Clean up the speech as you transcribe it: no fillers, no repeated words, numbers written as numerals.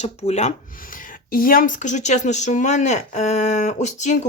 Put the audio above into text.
Пуля. І я вам скажу чесно, що в мене у стінку.